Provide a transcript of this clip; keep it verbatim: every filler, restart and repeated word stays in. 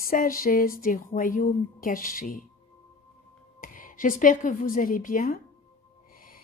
Sagesse des royaumes cachés. J'espère que vous allez bien.